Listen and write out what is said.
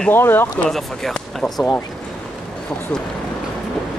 Branleur quoi. Motherfucker. Force orange. Force orange.